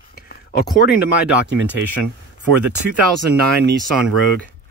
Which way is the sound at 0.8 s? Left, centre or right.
Left.